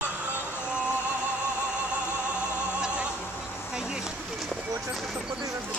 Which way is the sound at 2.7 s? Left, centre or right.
Centre.